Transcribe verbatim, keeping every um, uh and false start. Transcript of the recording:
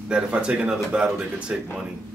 That if I take another battle, they could take money.